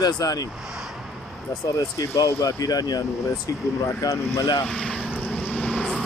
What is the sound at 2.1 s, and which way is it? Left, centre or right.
Speech, left.